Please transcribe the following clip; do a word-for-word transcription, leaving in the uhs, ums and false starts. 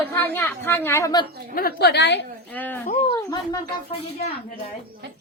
ทางเนี้ยทางไงมันมันเปิดได้ เออมันมันก็พยายามเท่าไหร่